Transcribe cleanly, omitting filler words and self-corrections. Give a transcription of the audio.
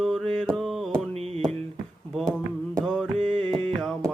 নীল বন্ধরে।